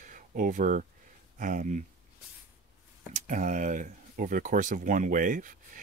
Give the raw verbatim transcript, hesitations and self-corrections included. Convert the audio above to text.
over um, uh, over the course of one wave.